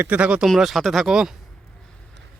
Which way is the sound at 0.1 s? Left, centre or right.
Right.